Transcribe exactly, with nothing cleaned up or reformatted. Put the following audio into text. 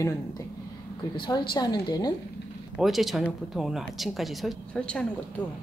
놓는데, 그리고 설치하는 데는 어제 저녁부터 오늘 아침까지 설, 설치하는 것도.